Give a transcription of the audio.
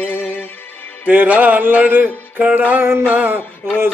तेरा लड़खड़ाना।